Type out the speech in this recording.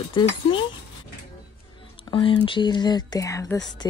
Disney. OMG, look, they have the